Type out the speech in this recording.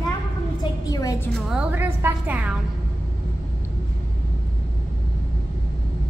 Now we're going to take the original elevators back down.